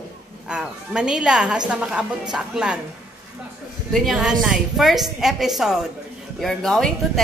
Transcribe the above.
Manila, hasta makaabot sa Aklan. Dunyang Anay. First episode, you're going to